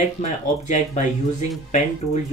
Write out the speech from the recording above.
Select my object by using pen tool.